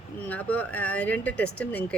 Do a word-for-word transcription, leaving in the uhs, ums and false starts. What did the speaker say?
അപ്പോൾ രണ്ട് ടെസ്റ്റും നിങ്ങൾക്ക്.